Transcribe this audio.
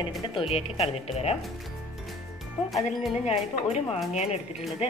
ഇതിന്റെ തൊലിയൊക്കെ കളഞ്ഞിട്ട് വരാം. അപ്പോൾ അതിൽ നിന്ന് ഞാനിപ്പോൾ ഒരു മാങ്ങയാണ് എടുത്തിട്ടുള്ളത്.